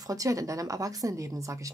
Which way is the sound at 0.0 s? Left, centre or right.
Right.